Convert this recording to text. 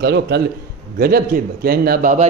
करो कल गजब के कहना बाबा।